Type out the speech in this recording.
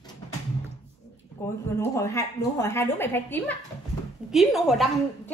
Nụ hồi hai đứa mày phải kiếm á, kiếm nụ hồi đâm.